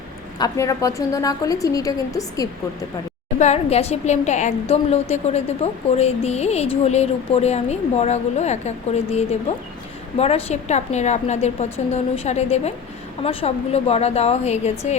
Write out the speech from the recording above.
আপনারা পছন্দ না করলে চিনিটা কিন্তু স্কিপ করতে পারেন। এবার গ্যাসের ফ্লেমটা একদম লোতে করে দেব। করে দিয়ে এই ঝোলের উপরে আমি বড়াগুলো এক এক করে দিয়ে দেব। বড়ার শেপটা আপনারা আপনাদের পছন্দ অনুসারে দেবেন। আমার সবগুলো বড়া দেওয়া হয়ে গেছে।